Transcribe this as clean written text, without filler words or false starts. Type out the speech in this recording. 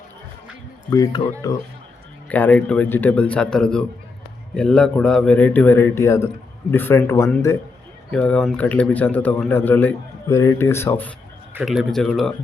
Beetroot, carrot, vegetables ಆ ಥರದ್ದು ಎಲ್ಲ ಕೂಡ ವೆರೈಟಿ ವೆರೈಟಿ ಅದು ಡಿಫ್ರೆಂಟ್. ಒಂದೇ ಇವಾಗ ಒಂದು ಕಡಲೆ ಬೀಜ ಅಂತ ತೊಗೊಂಡ್ರೆ ಅದರಲ್ಲಿ ವೆರೈಟೀಸ್ ಆಫ್ ಕಡಲೆ ಬೀಜಗಳು.